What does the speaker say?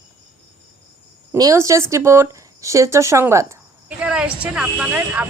News desk report, Silchar সংবাদ। যারা এসছেন আপনাদের।